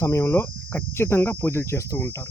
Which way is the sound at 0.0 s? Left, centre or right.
Left.